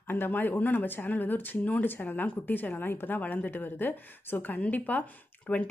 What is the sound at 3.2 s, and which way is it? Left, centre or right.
A woman's voice, left.